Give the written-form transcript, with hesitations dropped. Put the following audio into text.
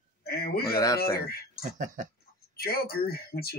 And we got another Joker. Which